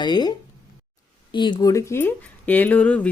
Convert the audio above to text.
ఈ గుడికి ఏలూరు,